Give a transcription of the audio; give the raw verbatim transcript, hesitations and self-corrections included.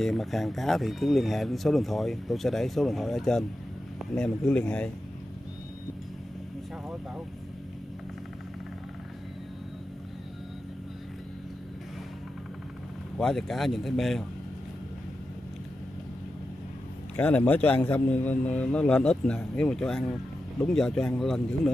Mặt hàng cá thì cứ liên hệ đến số điện thoại, tôi sẽ để số điện thoại ở trên, anh em mình cứ liên hệ. Sao hỏi cậu? Quá trời cá nhìn thấy mê không? Cá này mới cho ăn xong nó lên ít nè, nếu mà cho ăn đúng giờ cho ăn nó lên dữ nữa.